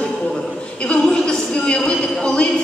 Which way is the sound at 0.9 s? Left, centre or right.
Centre.